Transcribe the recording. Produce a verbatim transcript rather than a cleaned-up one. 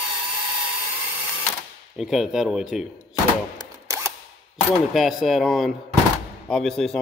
and cut it that way too. So just wanted to pass that on. Obviously it's not